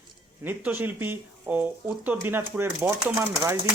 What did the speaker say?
নৃত্যশিল্পী ও উত্তর দিনাজপুরের বর্তমান রাইজিং।